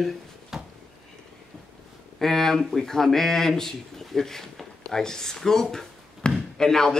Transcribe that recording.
And we come in, I scoop, and now